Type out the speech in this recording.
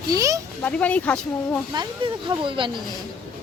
কি? বাড়ি বানিয়ে খাস মোমো? বাড়িতে তো খাবোই বানিয়ে।